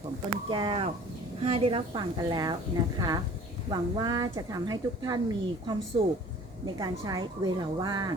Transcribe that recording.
ของต้นแก้ว ให้ได้รับฟังกันแล้วนะคะ หวังว่าจะทำให้ทุกท่านมีความสุขในการใช้เวลาว่าง